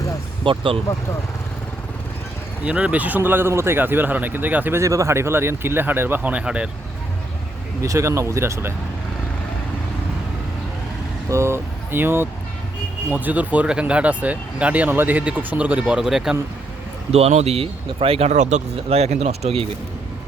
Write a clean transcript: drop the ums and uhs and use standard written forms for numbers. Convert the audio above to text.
বটতল। ইয়ানরে বেশি সুন্দর লাগে তো মূলত এই গাছ ইবার হারণে, কিন্তু এই গাছ ইবা যেভাবে হাডি ফেলার, ইয়ান কিল্লাই হাডের বা হনে হাডের, বিষয়গান ন বুঝির আসলে। তো ইয়ত মসজিদর ফঅরত এক্কান ঘাট আছে, ঘাট ইয়ানল্লাই দেহি খুব সুন্দর গরি বড় গরি এক্কান দোয়ানও দিয়ে, প্রায় ঘাটর অর্ধেক জাগা কিন্তু নষ্ট অই গিয়ে গই।